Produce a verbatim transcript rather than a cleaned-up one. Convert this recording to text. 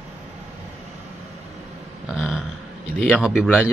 Nah, jadi yang hobi belanja.